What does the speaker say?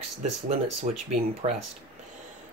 This limit switch being pressed.